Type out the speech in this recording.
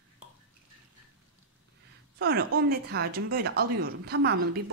Sonra omlet harcımı böyle alıyorum. Tamamını bir